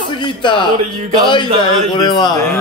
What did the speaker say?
すぎた。これ歪んだ愛だよ、これは。